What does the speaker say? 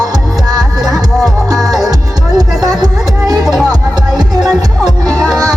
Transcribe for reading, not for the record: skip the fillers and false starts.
พรรษาสิมาพ่ออายคนเคยฝากหัวใจบ่พอมาใส่ในวันสงกราน